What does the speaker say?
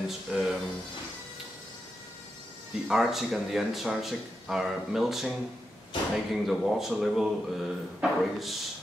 The Arctic and the Antarctic are melting, making the water level raise.